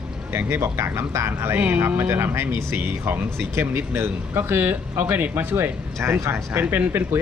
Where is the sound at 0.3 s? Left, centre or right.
Right.